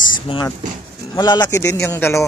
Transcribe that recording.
Mga malalaki din yung dalawa.